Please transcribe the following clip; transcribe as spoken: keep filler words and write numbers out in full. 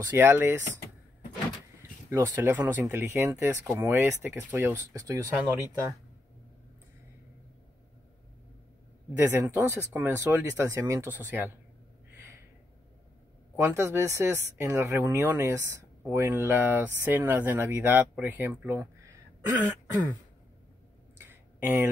Sociales, los teléfonos inteligentes como este que estoy, estoy usando ahorita. Desde entonces comenzó el distanciamiento social. ¿Cuántas veces en las reuniones o en las cenas de Navidad, por ejemplo, en